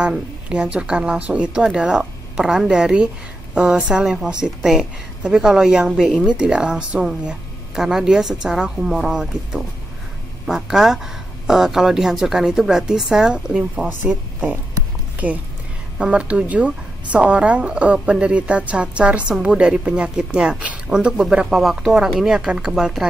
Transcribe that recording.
Dihancurkan langsung itu adalah peran dari sel limfosit T. Tapi kalau yang B ini tidak langsung ya, karena dia secara humoral gitu. Maka kalau dihancurkan itu berarti sel limfosit T. Oke. Nomor 7, seorang penderita cacar sembuh dari penyakitnya. Untuk beberapa waktu orang ini akan kebal terhadap